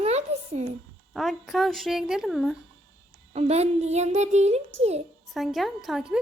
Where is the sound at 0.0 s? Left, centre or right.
Right.